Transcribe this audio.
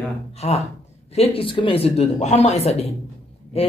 Ha, reerkiisu kama aysan doodin, waxa ma aysan dhihin.